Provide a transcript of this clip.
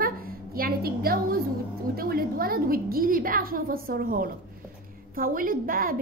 يعني تتجوز وتولد ولد وتجيلي بقى عشان افسرها لك. فولد بقى.